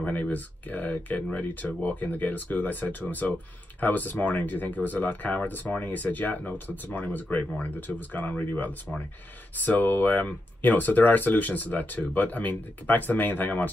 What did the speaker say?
When he was getting ready to walk in the gate of school, I said to him, so how was this morning? Do you think it was a lot calmer this morning? He said, yeah, no, this morning was a great morning. The two of us got on really well this morning. So, you know, so there are solutions to that too. But I mean, back to the main thing I wanted